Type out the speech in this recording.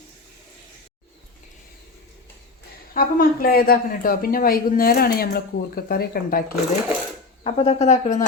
അപ്പോൾ മക്കളെ ഇതാക്കണം കേട്ടോ. പിന്നെ വൈകുന്നേരമാണ് നമ്മൾ കൂർക്കക്കറിയൊക്കെ ഉണ്ടാക്കിയത്. അപ്പോൾ ഇതൊക്കെ ഇതാക്കണം.